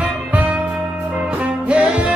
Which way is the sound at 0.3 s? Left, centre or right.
Right.